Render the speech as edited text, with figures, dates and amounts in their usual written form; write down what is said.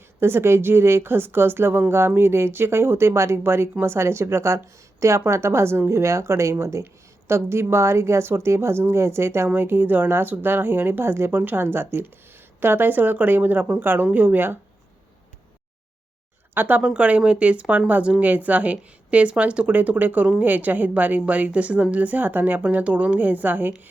जसं काही जिरे, खसखस, लवंगा, मिरे, जे काही होते बारीक बारीक मसाल्याचे प्रकार ते आपण आता भाजून घेऊया कढईमध्ये. तर अगदी बारीक गॅसवरती भाजून घ्यायचं आहे, त्यामुळे की जळणारसुद्धा नाही आणि भाजले पण छान जातील. तर आता हे सगळं कढईमधून आपण काढून घेऊया. आता आपण कढईमध्ये तेजपान भाजून घ्यायचं आहे. तेजपानाचे तुकडे तुकडे करून घ्यायचे आहेत बारीक बारीक, जसे जमतील तसे हाताने आपण तोडून घ्यायचं आहे.